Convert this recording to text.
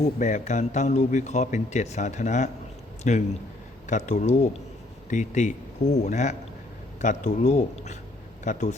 รูปแบบการตั้งรูปวิเคราะห์เป็น 7 สาธนะ 1. กัตตุรูปตีติผู้นะฮะ กัตตุรูป กัตตุ